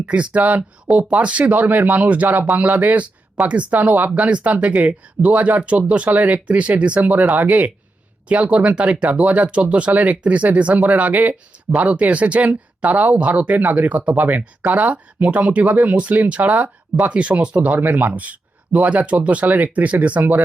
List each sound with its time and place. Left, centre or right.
0.0 s speech: right
2.2 s speech: right
8.3 s speech: right
18.1 s speech: right